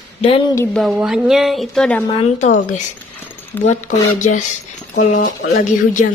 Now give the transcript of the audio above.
Dan di bawahnya itu ada mantel guys, buat kalau lagi hujan.